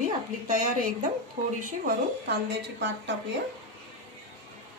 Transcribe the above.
आपली तयार आहे एकदम. थोडीशी वरून कांद्याची पात टाकूया.